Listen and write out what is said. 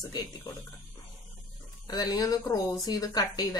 കയറ്റി കൊടുക്കാം. അതല്ലെങ്കിൽ ഒന്ന് ക്രോസ് ചെയ്ത് കട്ട് ചെയ്ത്.